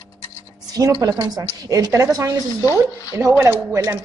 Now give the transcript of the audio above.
Sphenopalatine sinus. الثلاثة sinuses دول اللي هو لو.